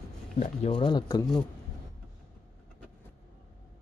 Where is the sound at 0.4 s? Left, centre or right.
Left.